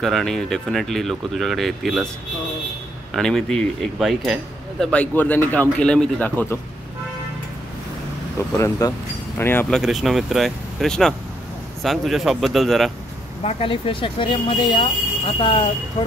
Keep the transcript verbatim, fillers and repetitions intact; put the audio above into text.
कर आणि डेफिनेटली लोक तुझ्याकडे येतीलच. हो. आणि मी ती एक बाईक आहे, त्या बाईकवर त्यांनी काम केलं, मी ते दाखवतो तोपर्यंत. आणि आपला कृष्णा मित्र आहे. कृष्णा, सांग तुझ्या शॉपबद्दल जरा. महाकाली फिश ॲक्वेरियममध्ये या आता थोडं.